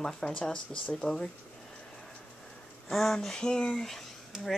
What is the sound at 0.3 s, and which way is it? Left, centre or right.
Speech, centre.